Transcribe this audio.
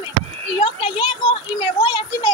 Y yo que llego y me voy así me.